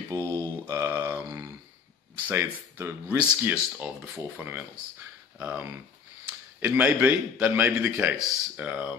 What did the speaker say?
People say it's the riskiest of the four fundamentals. It may be, that may be the case.